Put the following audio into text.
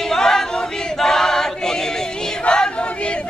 Івану віддати, Івану віддати.